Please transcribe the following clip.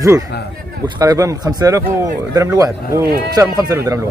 جوج. قلت تقريبا 5000 درهم الواحد وأكثر من 5000 درهم الواحد.